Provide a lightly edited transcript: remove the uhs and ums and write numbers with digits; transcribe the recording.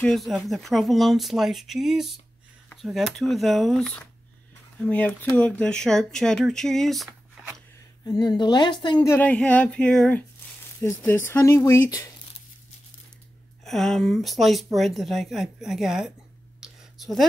Of the provolone sliced cheese. So we got two of those. And we have two of the sharp cheddar cheese. And then the last thing that I have here is this honey wheat sliced bread that I got. So